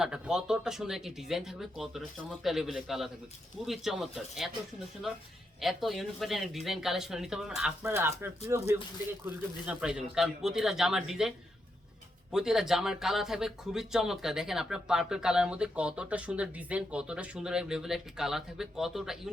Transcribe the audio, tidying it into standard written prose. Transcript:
কতটা সুন্দর একটি ডিজাইন থাকবে, কতটা চমৎকার লেভেলের কালার থাকবে, খুবই চমৎকার। এত সুন্দর সুন্দর এত ইউনিক প্যাটার্নের ডিজাইন কালেকশন নিতে পারবেন আপনারা আপনার প্রিয় ভুঁইয়া ফ্যাশন থেকে খুবই খুব রিজনেবল প্রাইস, কারণ প্রতিটা জামার ডিজাইন, প্রতিটা জামার কালার থাকবে খুবই চমৎকার। দেখেন আপনার পার্পল কালারের মধ্যে কতটা সুন্দর ডিজাইন, কতটা সুন্দর লেভেলের একটি কালার থাকবে, কতটা।